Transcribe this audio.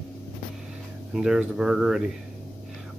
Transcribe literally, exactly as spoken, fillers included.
And there's the burger ready.